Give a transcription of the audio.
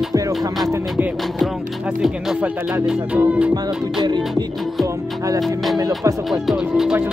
Pero jamás te negué un ron, así que no falta la de Sadón. Mano tu Jerry y tu Tom, a la firme me lo paso cual toy.